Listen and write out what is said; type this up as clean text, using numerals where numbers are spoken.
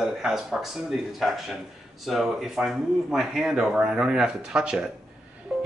That it has proximity detection. So if I move my hand over, and I don't even have to touch it,